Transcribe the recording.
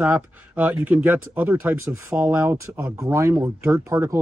Sap. You can get other types of fallout, grime or dirt particles.